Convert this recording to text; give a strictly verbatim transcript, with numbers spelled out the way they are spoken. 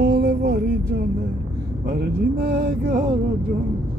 Le varijane, varijine garajan.